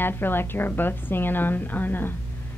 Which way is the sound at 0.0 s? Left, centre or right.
Left.